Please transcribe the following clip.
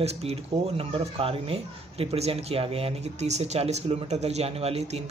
Speed को number of car में represent किया गया, यानी कि 30 से 40 किलोमीटर तक जाने वाली 3।